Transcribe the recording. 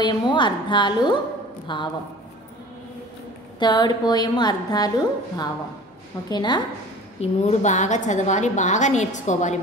పోయము అర్థాలు భావం. థర్డ్ పోయము అర్థాలు భావం. ఓకేనా? ఈ మూడు బాగా చదవాలి, బాగా నేర్చుకోవాలి.